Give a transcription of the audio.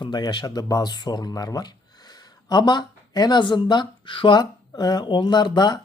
Yaşadığı bazı sorunlar var. Ama en azından şu an onlar da